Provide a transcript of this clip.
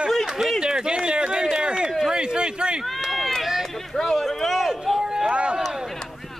Get there, get there, get there. 3, 3, 3. Throw it. Go.